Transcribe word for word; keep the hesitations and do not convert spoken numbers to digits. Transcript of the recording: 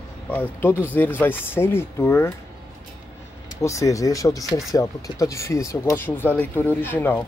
Ó, todos eles vai sem leitor. Ou seja, esse é o diferencial, porque tá difícil, eu gosto de usar leitor original.